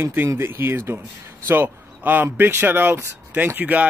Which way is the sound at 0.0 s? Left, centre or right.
Right.